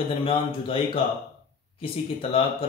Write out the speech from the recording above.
दरमियान जुदाई का, किसी की तलाक।